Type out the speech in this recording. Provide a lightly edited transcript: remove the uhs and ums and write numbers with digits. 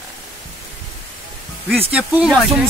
Vy ste Puma, že? Ja som.